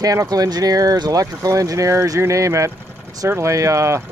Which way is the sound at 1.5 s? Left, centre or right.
Right.